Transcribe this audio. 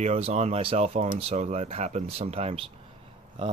On my cell phone, so that happens sometimes.